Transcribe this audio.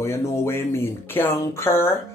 You know what I mean? Canker.